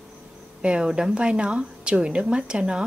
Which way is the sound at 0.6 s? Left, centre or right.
Centre.